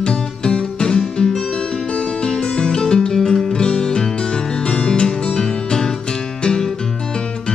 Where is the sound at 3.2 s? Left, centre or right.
Centre.